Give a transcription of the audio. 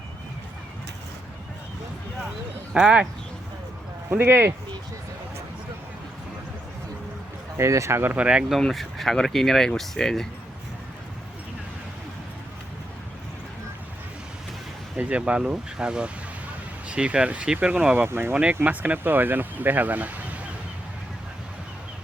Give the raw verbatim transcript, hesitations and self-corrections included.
হ্যাঁ, কোন দিকে? এই যে সাগর পাড়ে, একদম সাগর কিনারায় উঠছে। এই যে এই যে বালু সাগর, শিপের শিপের কোনো অভাব নাই, অনেক মাঝখানে তো হয় যেন দেখা যায় না।